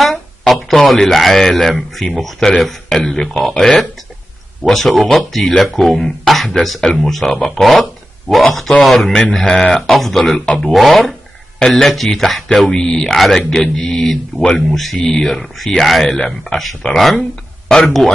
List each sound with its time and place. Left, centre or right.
0.0 s a man's voice: centre
15.0 s speech: left
15.2 s speech: centre